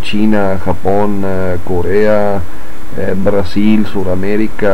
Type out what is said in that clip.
China, Japón, Corea, Brasil, Sudamérica.